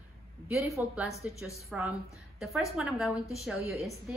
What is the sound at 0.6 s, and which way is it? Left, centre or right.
A woman's voice, centre.